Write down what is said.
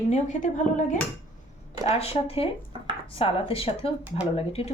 এমনিও খেতে ভালো লাগে, তার সাথে সালাতের সাথেও ভালো লাগে।